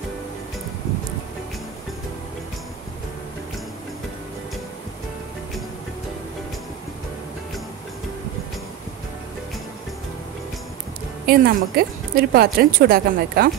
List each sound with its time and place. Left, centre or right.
11.2 s a woman's voice: right